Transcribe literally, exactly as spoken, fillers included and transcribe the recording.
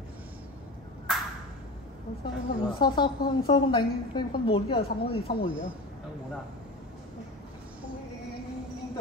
Sao sao sao không sao không đánh con bốn kia xong rồi xong rồi gì? Không muốn à? Không, anh, anh, anh.